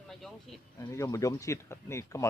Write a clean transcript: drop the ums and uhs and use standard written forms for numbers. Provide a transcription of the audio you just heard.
มายงชิด อันนี้ยมชิดครับนี่ก็มา